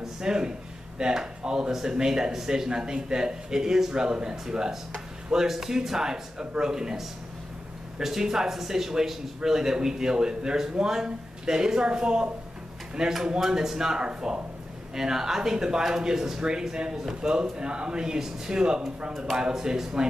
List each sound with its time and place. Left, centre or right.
0.0 s a sound: centre
0.9 s a man's voice: centre
8.0 s a man's voice: centre